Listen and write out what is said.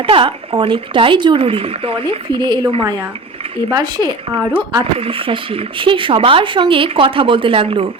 অনেকটাই জরুরি। দলে ফিরে এলো মায়া। এবার সে আরও আত্মবিশ্বাসী। সে সবার সঙ্গে কথা বলতে লাগলো।